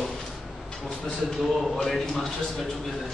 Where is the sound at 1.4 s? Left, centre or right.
Centre.